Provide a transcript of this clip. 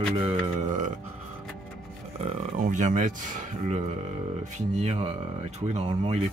On vient mettre le finir et tout, et normalement il est